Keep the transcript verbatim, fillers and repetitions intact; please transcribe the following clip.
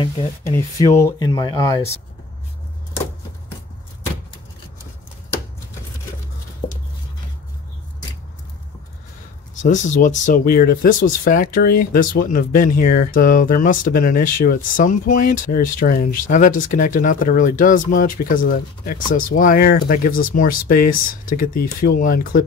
Get any fuel in my eyes. So this is what's so weird. If this was factory, this wouldn't have been here. So there must have been an issue at some point. Very strange. I have that disconnected, not that it really does much because of that excess wire, but that gives us more space to get the fuel line clipped.